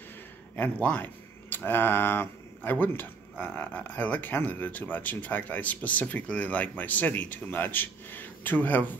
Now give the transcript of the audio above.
And why? I wouldn't. I like Canada too much. In fact, I specifically like my city too much to have